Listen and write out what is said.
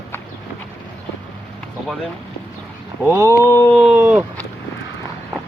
Sabahleyin. Oo.